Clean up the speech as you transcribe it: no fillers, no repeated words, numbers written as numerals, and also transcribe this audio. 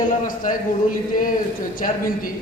रस्ता आहे गोडोली ते चार भिंती.